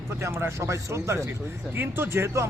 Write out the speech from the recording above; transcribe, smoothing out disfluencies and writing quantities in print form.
প্রতি আমরা সবাই শ্রদ্ধাশীল, কিন্তু যেহেতু।